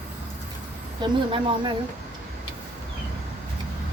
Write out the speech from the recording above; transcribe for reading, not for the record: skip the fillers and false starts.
จนมืดไหมมองแม่ดู